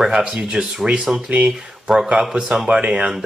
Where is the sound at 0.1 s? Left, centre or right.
Right.